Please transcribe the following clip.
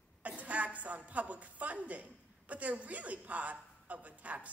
attacks on public funding, but they're really part of attacks.